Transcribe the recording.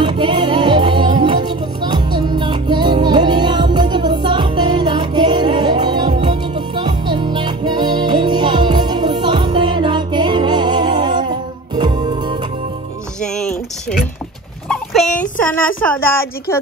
Gente, pensa na saudade que eu